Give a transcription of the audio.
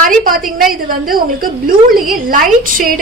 Sorry பாத்தீங்கன்னா இது வந்து உங்களுக்கு ப்ளூலயே லைட் ஷேடு.